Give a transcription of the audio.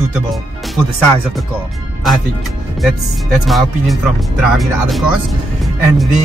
Suitable for the size of the car. I think that's my opinion from driving the other cars. And then